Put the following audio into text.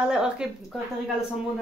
अर्कै तरिकाले सम्बोधन।